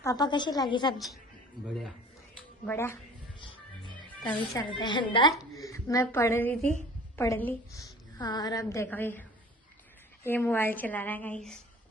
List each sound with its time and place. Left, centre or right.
0.0 s a woman's voice: centre
1.7 s a woman's voice: centre
3.3 s music: centre
4.1 s a woman's voice: centre
10.2 s a woman's voice: centre